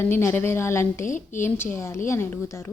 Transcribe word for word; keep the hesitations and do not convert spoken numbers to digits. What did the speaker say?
అన్నీ నెరవేరాలంటే ఏం చేయాలి అని అడుగుతారు.